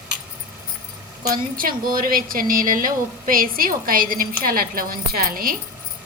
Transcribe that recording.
కొంచెం గోరువెచ్చని నీళ్ళల్లో ఉప్పు వేసి ఒక 5 నిమిషాలు అట్లా ఉంచాలి.